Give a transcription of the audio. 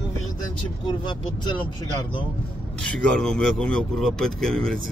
Mówi, że ten cię kurwa pod celą przygarnął. Przygarnął mnie, jak on miał kurwa petkę, ja miałem ręce.